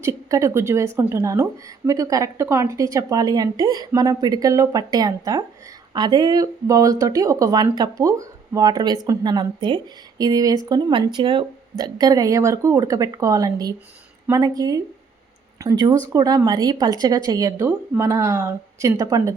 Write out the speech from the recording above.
చిక్కటి గుజ్జు వేసుకుంటున్నాను. మీకు కరెక్ట్ క్వాంటిటీ చెప్పాలి అంటే మనం పిడికల్లో పట్టే అంత. అదే బౌల్ తోటి ఒక 1 కప్పు వాటర్ వేసుకుంటున్నాను అంతే. ఇది వేసుకొని మంచిగా దగ్గరగా అయ్యే వరకు ఉడకబెట్టుకోవాలండి. మనకి జ్యూస్ కూడా మరీ పల్చగా చేయొద్దు మన చింతపండు.